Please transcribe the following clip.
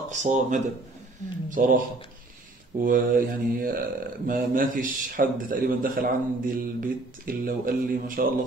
أقصى مدى بصراحة. ويعني ما فيش حد تقريبا دخل عندي البيت إلا وقال لي ما شاء الله.